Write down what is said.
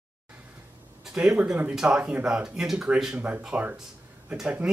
Today we're going to be talking about integration by parts, a technique.